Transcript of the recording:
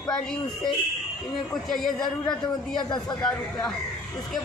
पहली उससे कि मेरे को चाहिए, ज़रूरत है, वो दिया 10,000 रुपया। उसके।